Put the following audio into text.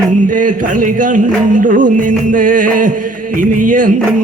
നിന്റെ കളി കണ്ടു നിന്ന് ഇനിയെന്നും.